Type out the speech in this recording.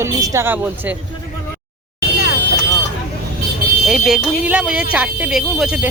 40 টাকা বলছে। এই বেগুন নিলাম, ওই যে 4টে বেগুন বলছে।